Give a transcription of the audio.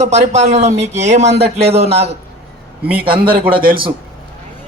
పరిపాలనలో మీకు ఏమందట్లేదో మీకు అందరికి కూడా తెలుసు.